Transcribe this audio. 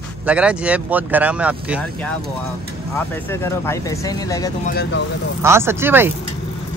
लग रहा है जेब बहुत गर्म है आपकी। यार क्या वो आप ऐसे करो भाई, पैसे ही नहीं लगे तुम अगर कहोगे तो। हाँ सच्ची भाई।